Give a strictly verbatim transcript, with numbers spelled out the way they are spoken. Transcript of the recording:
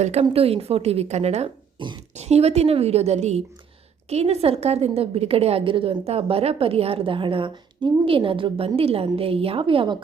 Welcome to Info T V Kannada. ಇವತ್ತಿನ ವಿಡಿಯೋದಲ್ಲಿ ಕೇಂದ್ರ ಸರ್ಕಾರದಿಂದ ಬಿಡುಗಡೆ ಆಗಿರೋದು ಅಂತ ಬರ ಪರಿಹಾರದ ಹಣ ನಿಮಗೇನಾದರೂ ಬಂದಿಲ್ಲ ಅಂದರೆ ಯಾವ ಯಾವ.